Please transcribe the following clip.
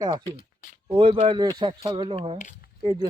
আছে, ওই বাইরে শেখ সাহেব হয় এই যে।